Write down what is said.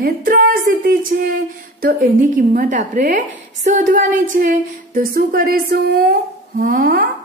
ત્રણ સીટી છે. તો એની કિંમત આપણે શોધવાની છે. તો શું કરીશું? હા.